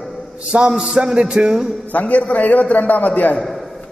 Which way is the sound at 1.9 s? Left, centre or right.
Left.